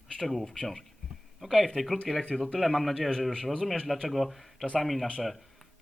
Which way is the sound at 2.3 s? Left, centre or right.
Centre.